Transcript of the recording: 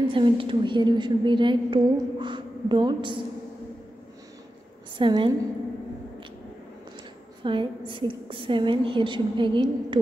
72. Here you should be write 2 dots, 7 5 6 7. Here should be again 2.